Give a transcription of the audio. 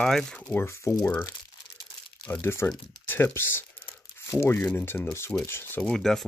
5 or 4 different tips for your Nintendo Switch. So we'll definitely